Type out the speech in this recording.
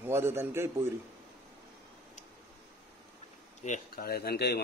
વાદો તને કઈ પોયરી? એ કાળે તને કઈ.